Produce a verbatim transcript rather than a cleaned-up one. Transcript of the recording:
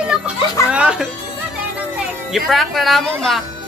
Gi-prank na namo, ma.